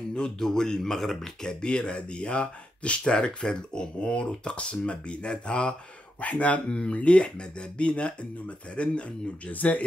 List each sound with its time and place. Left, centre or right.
0.1 s speech: centre
1.6 s speech: left
6.2 s speech: left
9.5 s speech: left